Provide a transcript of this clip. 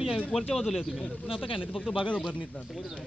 वरच्या बाजूला या तुम्ही. आता काय नाही, ते फक्त बघा बरणीत.